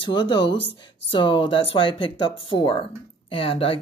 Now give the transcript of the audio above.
Two of those. So that's why I picked up four. And I